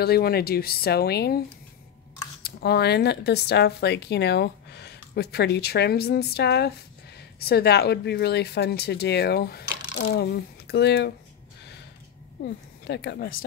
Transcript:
Really want to do sewing on the stuff, like, you know, with pretty trims and stuff. So that would be really fun to do. Glue. That got messed